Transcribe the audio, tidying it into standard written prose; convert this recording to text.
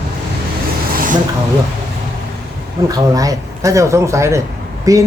มันเข้าอยู่ มันเข้าหลาย ถ้าเจ้าสงสัยเลย ปี